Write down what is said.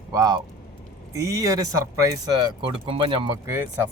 വാവ്, ഈ ഒരു സർപ്രൈസ് കൊടുക്കുമ്പോൾ നമുക്ക്.